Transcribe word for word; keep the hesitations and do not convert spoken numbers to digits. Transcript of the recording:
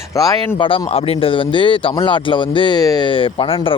ராயன் படம் அப்படின்றது வந்து தமிழ்நாட்டில் வந்து பன்னெண்டரை.